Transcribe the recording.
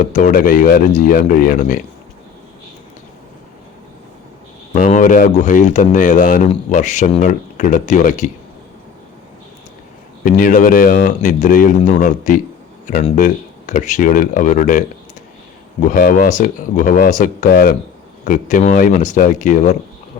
ത്തോടെ കൈകാര്യം ചെയ്യാൻ കഴിയണമേ. നാം അവരെ ആ ഗുഹയിൽ തന്നെ ഏതാനും വർഷങ്ങൾ കിടത്തിയുറക്കി. പിന്നീടവരെ ആ നിദ്രയിൽ നിന്ന് ഉണർത്തി രണ്ട് കക്ഷികളിൽ അവരുടെ ഗുഹവാസക്കാലം കൃത്യമായി മനസ്സിലാക്കിയവർ.